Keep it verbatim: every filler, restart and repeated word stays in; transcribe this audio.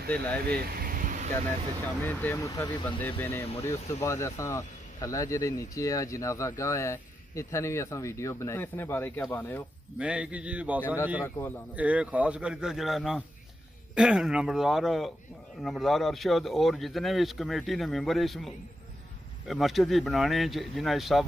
दे लाए वे क्या नाम से शामी टाइम उत्थै भी बंदे पे ने। मुड़ी उस तो बाद असां थल्लै जेह्ड़े नीचे है जनाजा गाह है, इत्थै नी भी असां वीडियो बनाई। इसने बारे क्या बाने हो? मैं एक ही चीज़ बासां जी, ये खास करी ते जेह्ड़ा ना नंबरदार नंबरदार अरशद और जितने भी इस कमेटी ने मैंबर इस मस्जिद ही बनाने च जिन्हें हिस्सा।